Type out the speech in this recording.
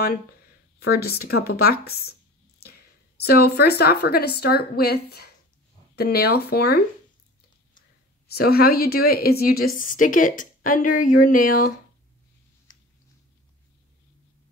For just a couple bucks. So first off, we're going to start with the nail form. So how you do it is you just stick it under your nail.